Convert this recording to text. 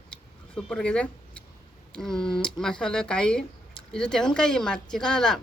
ಸೂಪರಾಗಿದೆ. ಮಸಾಲೆ ಕಾಯಿ, ಇದು ತೆಂಗಿನಕಾಯಿ ಮತ್ತು ಚಿಕನ್ ಅಲ್ಲ.